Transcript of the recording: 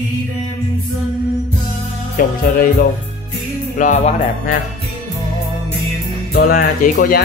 Trùng series luôn. Loa quá đẹp ha. Đô la chỉ có giá.